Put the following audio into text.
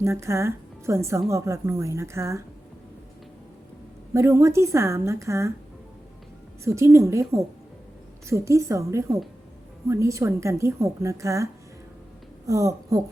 นะคะ ส่วน 2 ออกหลักหน่วยนะคะ มาดูงวดที่ 3 นะคะ สูตรที่ 1 ได้ 6 สูตรที่ 2 ได้ 6 งวดนี้ชนกันที่ 6 นะคะ ออก 6